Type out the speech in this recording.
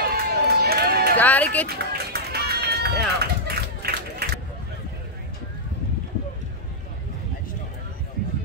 Gotta get down.